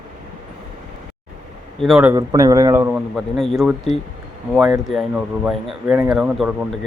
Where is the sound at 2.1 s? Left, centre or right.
Centre.